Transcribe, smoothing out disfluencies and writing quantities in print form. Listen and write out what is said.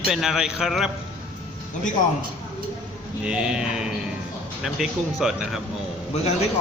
เป็นอะไรครับ น้ำพริกอ่อง นี่น้ำพริกกุ้งสดนะครับ โอ้ เหมือนกันพริก.